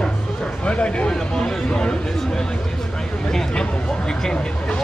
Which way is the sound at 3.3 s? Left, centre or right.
Centre.